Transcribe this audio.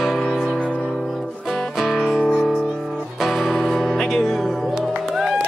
Thank you.